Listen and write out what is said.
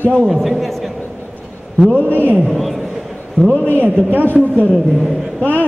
क्या हुआ? रोल नहीं है, रोल नहीं है तो क्या शूट कर रहे थे? कहाँ?